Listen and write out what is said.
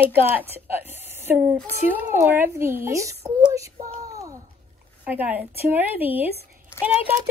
I got two more of these. A squish ball. I got two more of these, and I got